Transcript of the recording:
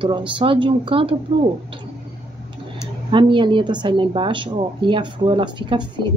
Ó, só de um canto pro outro. A minha linha tá saindo lá embaixo, ó, e a flor, ela fica firme.